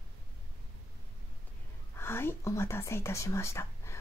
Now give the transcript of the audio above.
はい、お待たせいたしました。